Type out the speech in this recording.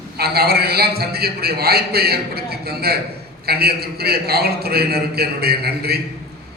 அந்த அவர்களெல்லாம் சந்திக்கக்கூடிய வாய்ப்பை ஏற்படுத்தி தந்த கண்ணியத்திற்குரிய காவல்துறையினருக்கு என்னுடைய நன்றி.